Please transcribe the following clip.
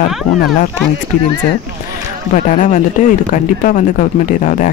இருக்கும், நல்லாயிருக்கும் experience. But ஆனால் வந்துட்டு இது கண்டிப்பாக வந்து கவர்மெண்ட் ஏதாவது.